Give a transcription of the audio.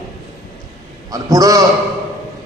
आणि पुढं.